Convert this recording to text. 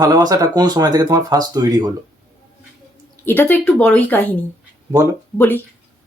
ভালোবাসাটা কোন সময় থেকে তোমার ফার্স্ট তৈরি হলো? এটা তো একটু বড়ই কাহিনী। বলো। বলি।